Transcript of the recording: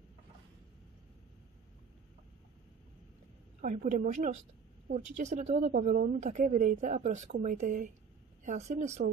Až bude možnost, určitě se do tohoto pavilonu také vydejte a prozkoumejte jej. Já si dnes.